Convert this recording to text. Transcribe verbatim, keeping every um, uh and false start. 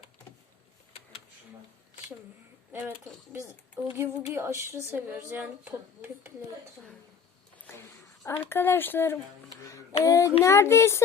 Şimdi evet, biz Huggy Wuggy'yi aşırı seviyoruz. Yani Poppy Playtime. Arkadaşlar e, neredeyse.